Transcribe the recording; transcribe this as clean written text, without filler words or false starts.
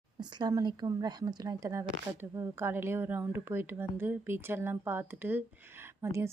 அஸ்ஸலாமு அலைக்கும் ரஹ்மத்துல்லாஹி தஆலா வபரகாத்துஹு. காலையிலேயே ஒரு ரவுண்டு போயிட்டு வந்து பீச்செல்லாம் பார்த்துட்டு மதியம்.